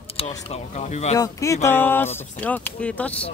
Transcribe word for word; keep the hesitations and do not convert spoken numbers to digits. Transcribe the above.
Tosta, olkaa hyvä. Joo, kiitos. Joo, kiitos.